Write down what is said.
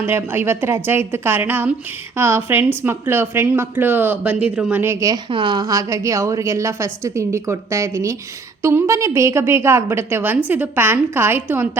ಅಂದರೆ ಇವತ್ತು ರಜೆ ಇದ್ದ ಕಾರಣ ಫ್ರೆಂಡ್ ಮಕ್ಕಳು ಬಂದಿದ್ದರು ಮನೆಗೆ. ಹಾಗಾಗಿ ಅವರಿಗೆಲ್ಲ ಫಸ್ಟ್ ತಿಂಡಿ ಕೊಡ್ತಾ ಇದ್ದೀನಿ. ತುಂಬಾ ಬೇಗ ಬೇಗ ಆಗಿಬಿಡುತ್ತೆ ಒನ್ಸ್ ಇದು ಪ್ಯಾನ್ ಕಾಯಿತು ಅಂತ.